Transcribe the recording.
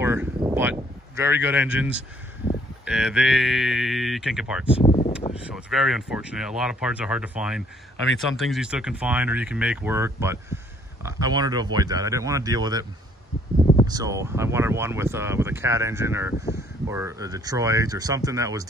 But very good engines. They can't get parts. So it's very unfortunate. A lot of parts are hard to find. I mean, some things you still can find or you can make work, but I wanted to avoid that. I didn't want to deal with it. So I wanted one with a Cat engine or a Detroit or something that was